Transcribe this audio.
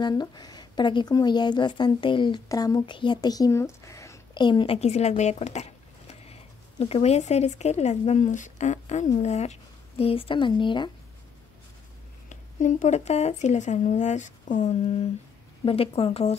Pero aquí como ya es bastante el tramo que ya tejimos, aquí sí las voy a cortar. Lo que voy a hacer es que las vamos a anudar de esta manera. No importa si las anudas con verde con rosa.